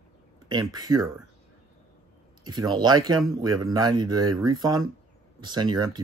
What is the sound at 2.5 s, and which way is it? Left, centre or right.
Speech, centre.